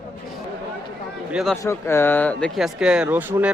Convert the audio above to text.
প্রিয় দর্শক, দেখি আজকে রসুনের।